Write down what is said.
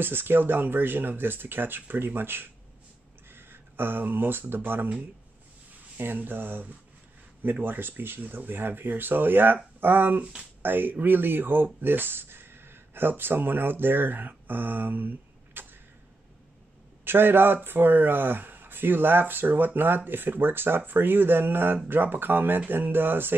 Use a scaled down version of this to catch pretty much most of the bottom and midwater species that we have here. So yeah, I really hope this helps someone out there. Try it out for a few laughs or whatnot. If it works out for you, then drop a comment and say